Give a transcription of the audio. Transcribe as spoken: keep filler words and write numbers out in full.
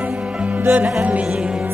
Döner miyiz?